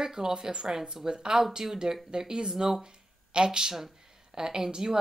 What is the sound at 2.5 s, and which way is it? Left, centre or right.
Speech, centre.